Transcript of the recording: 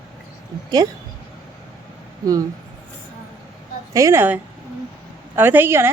Okay. થયું ને હવે? હવે થઈ ગયો ને?